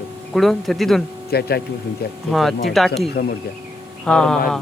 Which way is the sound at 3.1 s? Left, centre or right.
Left.